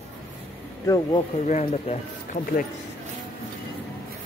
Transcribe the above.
Do a walk around at the complex.